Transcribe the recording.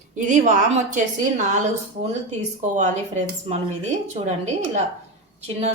ఇది వామ్ వచ్చేసి 4 స్పూన్లు తీసుకోవాలి ఫ్రెండ్స్ మనం. ఇది చూడండి, ఇలా చిన్న.